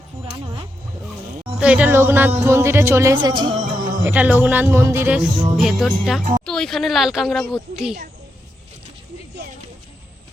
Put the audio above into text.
তো এটা লোকনাথ মন্দিরে চলে এসেছি। এটা লোকনাথ মন্দিরের ভেতরটা। তো ওইখানে লাল কাঁকড়া ভর্তি।